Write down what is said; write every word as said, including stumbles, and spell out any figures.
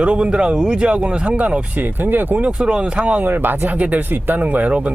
여러분들하고 의지하고는 상관없이 굉장히 곤욕스러운 상황을 맞이하게 될 수 있다는 거예요, 여러분.